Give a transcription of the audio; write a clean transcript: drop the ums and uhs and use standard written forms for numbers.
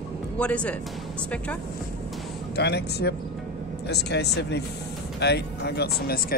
What is it? Spectra? Dynex, yep. SK78. I got some SK.